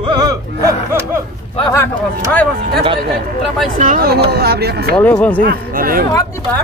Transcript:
Vai, vaca, Vanzinho. Vai, Vanzinho. Desce aí, trabalho em cima. Não, eu vou abrir a Valeu, Vanzinho. Valeu. Rápido de baixo.